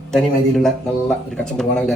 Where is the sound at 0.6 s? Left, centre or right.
Centre.